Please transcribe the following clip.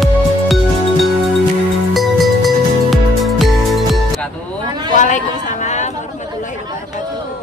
Waalaikumsalam warahmatullahi wabarakatuh.